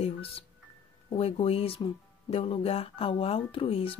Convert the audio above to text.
Deus. O egoísmo deu lugar ao altruísmo.